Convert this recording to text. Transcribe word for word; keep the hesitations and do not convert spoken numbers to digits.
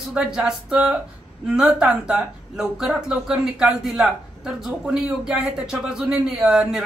सुद्धा जास्त न ताणता लवकरात लवकर निकाल दिला तर जो कोणी योग्य आहे त्याच्या बाजूने निर्णय.